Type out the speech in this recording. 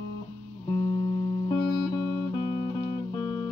(no speech)